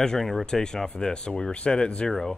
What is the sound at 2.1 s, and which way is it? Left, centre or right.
Speech, centre.